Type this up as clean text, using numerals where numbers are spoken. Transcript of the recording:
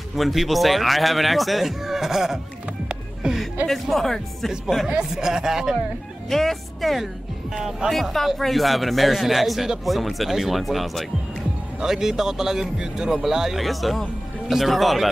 When people say I have an accent, Sports. Sports. Estel. Hip-hop You have an American accent. I see the point. Someone said to me once, and I was like, Nakikita ko talaga yung future mo. Malayo. I guess so. I never thought about